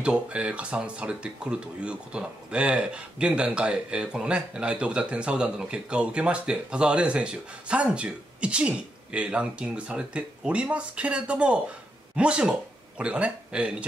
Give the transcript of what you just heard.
ト加算されてくるということなので、現段階、このね、ナイト・オブ・ザ・10,000の結果を受けまして、田澤廉選手31位にランキングされておりますけれども、もしもこれがね、日